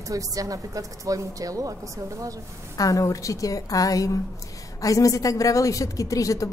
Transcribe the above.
Tvoj vzťah napríklad k tvojmu telu, ako si hovorila, že? Áno, určite. Aj sme si tak vraveli všetky tri, že to